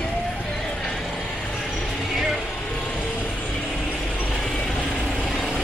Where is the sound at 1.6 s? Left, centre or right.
Centre.